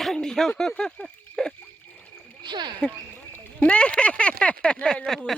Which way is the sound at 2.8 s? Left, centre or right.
Centre.